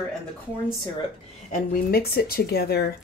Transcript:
And the corn syrup, and we mix it together.